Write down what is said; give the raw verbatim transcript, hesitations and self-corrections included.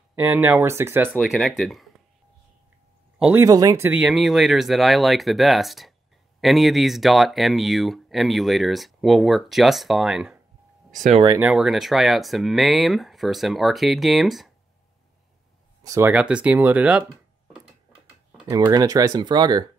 And now we're successfully connected. I'll leave a link to the emulators that I like the best. Any of these dot M U emulators will work just fine. So right now we're gonna try out some MAME for some arcade games. So I got this game loaded up, and we're gonna try some Frogger.